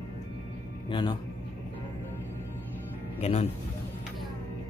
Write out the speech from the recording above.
Ganun, no? Ganun.